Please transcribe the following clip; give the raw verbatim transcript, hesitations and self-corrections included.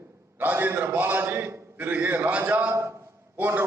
ராஜேந்திர பாலாஜி, திரு ஏ ராஜா போன்ற.